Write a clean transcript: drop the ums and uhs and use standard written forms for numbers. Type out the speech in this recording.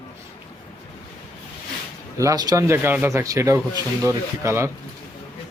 Last one যে কালারটা থাকছে, এটাও খুব সুন্দর একটি কালার।